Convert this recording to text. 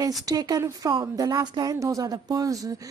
Is taken from the last line. Those are the pearls.